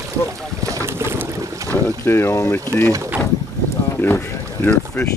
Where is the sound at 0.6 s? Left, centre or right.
Right.